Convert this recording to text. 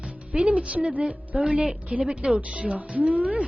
Benim içimde de böyle kelebekler uçuşuyor.